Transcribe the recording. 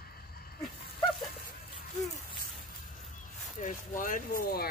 There's one more.